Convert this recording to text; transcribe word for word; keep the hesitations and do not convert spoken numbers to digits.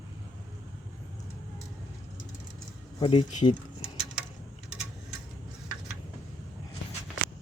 พอดีขีด